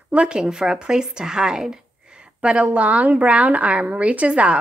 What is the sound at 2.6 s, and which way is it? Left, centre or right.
A woman's voice, right.